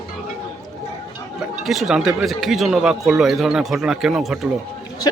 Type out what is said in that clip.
কিছু জানতে পেরেছে কি জন্য বা করলো, এই ধরনের ঘটনা কেন ঘটলো?